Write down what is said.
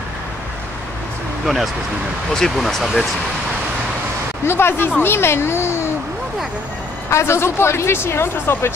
Nu ne-a spus nimeni. O zi bună să aveți! Nu v-a zis nimeni, nu? Nu, dragă. Ați văzut polițiștii înăuntru sau pe